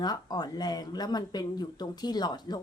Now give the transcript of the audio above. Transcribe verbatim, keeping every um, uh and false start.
อ่อนแรง แล้วมันเป็นอยู่ตรงที่หลอดลม